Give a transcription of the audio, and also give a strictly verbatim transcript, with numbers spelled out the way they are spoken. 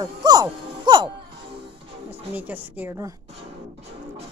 Go! Go! Miss Mika scared her.